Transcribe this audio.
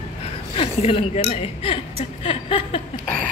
Ganang-gana eh.